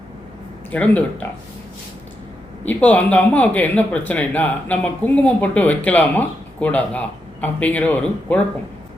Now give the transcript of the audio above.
இறந்து விட்டார். இப்போ அந்த அம்மாவுக்கு என்ன பிரச்சனைனா, நம்ம குங்குமம் பொட்டு வைக்கலாமா கூடாதா அப்படிங்கிற ஒரு குழப்பம்.